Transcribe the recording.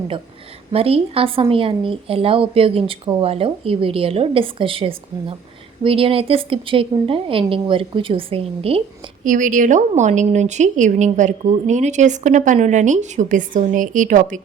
ఉండవు. మరి ఆ సమయాన్ని ఎలా ఉపయోగించుకోవాలో ఈ వీడియోలో డిస్కస్ చేసుకుందాం. వీడియోని అయితే స్కిప్ చేయకుండా ఎండింగ్ వరకు చూసేయండి. ఈ వీడియోలో మార్నింగ్ నుంచి ఈవినింగ్ వరకు నేను చేసుకున్న పనులని చూపిస్తూనే ఈ టాపిక్.